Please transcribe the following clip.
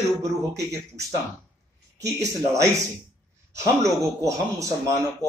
रूबरू होकर ये पूछता हूं कि इस लड़ाई से हम लोगों को, हम मुसलमानों को।